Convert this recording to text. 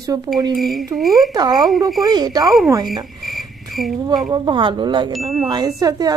পরিনি, ধুর তাড়াহুড়ো করে এটাও হয় না। ধুর বাবা, ভালো লাগে না মায়ের সাথে।